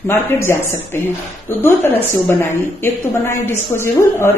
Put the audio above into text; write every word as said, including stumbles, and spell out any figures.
Market जा सकते हैं। तो दो तरह से वो बनाई, एक तो बनाई डिस्पोजेबल और।